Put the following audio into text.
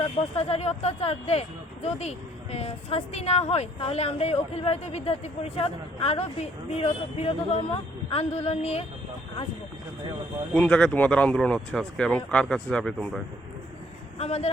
ভ্রষ্টাচারী অত্যাচার দেয় যদি শাস্তি না হয়, তাহলে আমরা এই অখিল ভারতীয় বিদ্যার্থী পরিষদ আরও বৃহত্তম আন্দোলন নিয়ে আসব। কোন জায়গায় তোমাদের আন্দোলন হচ্ছে আজকে এবং কার কাছে যাবে তোমরা এখন? আমাদের।